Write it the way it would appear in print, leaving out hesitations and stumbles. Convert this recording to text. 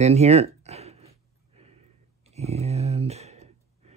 In here, and